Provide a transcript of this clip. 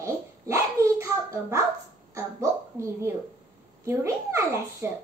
Let me talk about a book review. During my lecture,